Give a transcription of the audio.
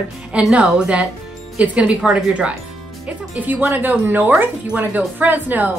And know that it's gonna be part of your drive. If you wanna go north, if you wanna go Fresno,